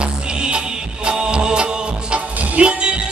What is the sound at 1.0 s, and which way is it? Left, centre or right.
Music, right.